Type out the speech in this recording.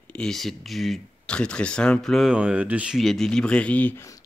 Et c'est du très très simple. Dessus, il y a des librairies.